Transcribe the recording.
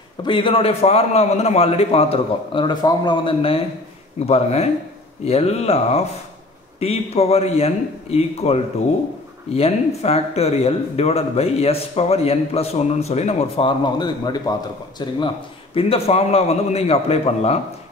இப்போ இதனுடைய ஃபார்முலா வந்து நம்ம ஆல்ரெடி பார்த்துருக்கோம். அதனுடைய ஃபார்முலா வந்து என்ன? இங்கே பாருங்கள், L of t power n equal to n factorial divided by s power n plus 1ன்னு சொல்லி நம்ம ஒரு ஃபார்முலா வந்து இதுக்கு முன்னாடி பார்த்துருக்கோம். சரிங்களா? இப்போ இந்த ஃபார்முலா வந்து இங்கே அப்ளை பண்ணலாம்.